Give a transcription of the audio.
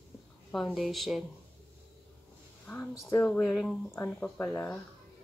Foundation. I'm still wearing ano pa pala.